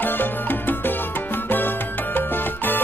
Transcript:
(no speech)